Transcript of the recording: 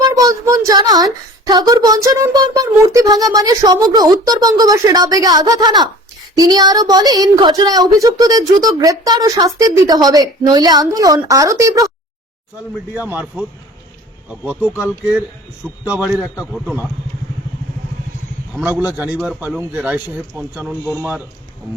বর্মন জানান, ঠাকুর পঞ্চানন বর্মার মূর্তি ভাঙা মানে সমগ্র উত্তরবঙ্গবাসীর আবেগে আঘাত হানা। তিনি আরো বলেন, ঘটনায় অভিযুক্তদের দ্রুত গ্রেপ্তার ও শাস্তি দিতে হবে, নইলে আন্দোলন আরো তীব্র। সোশ্যাল মিডিয়া মারফত গতকালকের শুকটাবাড়ির একটা ঘটনা আমরাগুলা জানিবার পাইলাম যে রায় সাহেব পঞ্চানন বর্মার।